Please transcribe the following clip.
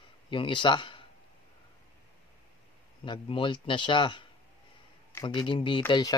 Yung isa, nag-molt na siya. Magiging beetle siya.